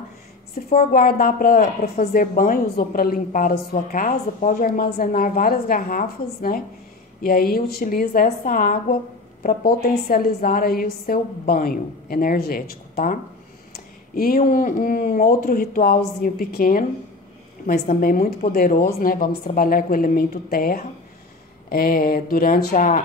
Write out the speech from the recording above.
Se for guardar para fazer banhos ou para limpar a sua casa, pode armazenar várias garrafas, né? E aí utiliza essa água para potencializar aí o seu banho energético, tá? E um outro ritualzinho pequeno, mas também muito poderoso, né? Vamos trabalhar com o elemento terra. Durante